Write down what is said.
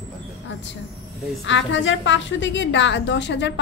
পারবেন। আচ্ছা, 8500 থেকে 10,000।